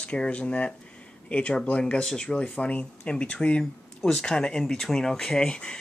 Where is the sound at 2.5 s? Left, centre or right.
Left.